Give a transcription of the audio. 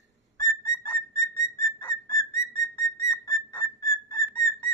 (no speech)